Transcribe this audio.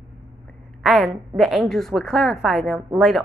And the angels will clarify them later.